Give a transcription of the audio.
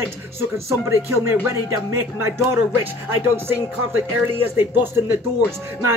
So can somebody kill me ready to make my daughter rich? I don't sing conflict early as they bust in the doors. My